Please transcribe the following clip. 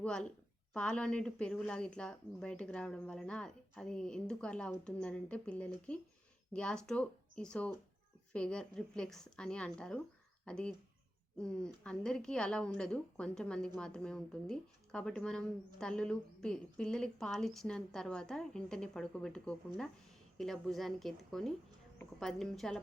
పాలు అనేవి పెరుగులాగా ఇట్లా బయటకు రావడం వలన అది ఎందుకు అలా అవుతుందని అంటే పిల్లలకి గ్యాస్ట్రో ఇసోఫేగల్ రిఫ్లెక్స్ అని అంటారు. అది అందరికీ అలా ఉండదు, కొంతమందికి మాత్రమే ఉంటుంది. కాబట్టి మనం తల్లులు పిల్లలకి పాలు ఇచ్చిన తర్వాత వెంటనే పడుకోబెట్టుకోకుండా ఇలా భుజానికి ఎత్తుకొని ఒక 10 నిమిషాల.